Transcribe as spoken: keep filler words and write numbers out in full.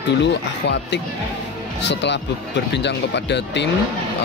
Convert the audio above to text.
Dulu Aquatic setelah berbincang kepada tim.